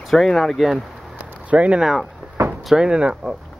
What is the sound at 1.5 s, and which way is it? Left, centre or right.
Speech, centre.